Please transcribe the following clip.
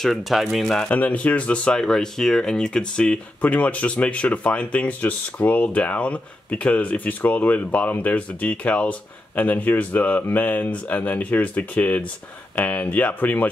Sure to tag me in that. And then here's the site right here, and you could see pretty much just make sure to find things, just scroll down, because if you scroll all the way to the bottom, there's the decals, and then here's the men's, and then here's the kids, and yeah, pretty much.